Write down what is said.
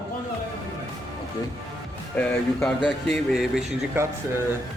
Okay. Yukarıdaki 5. kat.